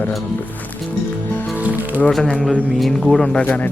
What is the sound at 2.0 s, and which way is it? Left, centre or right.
Speech, centre.